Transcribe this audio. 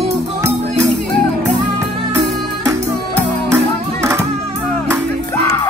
Always be around.